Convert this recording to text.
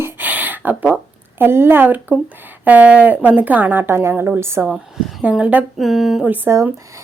അപ്പോൾ എല്ലാവർക്കും വന്ന് കാണാം കേട്ടോ ഞങ്ങളുടെ ഉത്സവം. ഞങ്ങളുടെ ഉത്സവം.